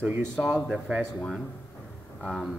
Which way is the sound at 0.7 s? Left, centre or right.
Centre.